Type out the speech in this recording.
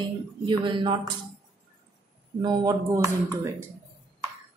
You will not know what goes into it.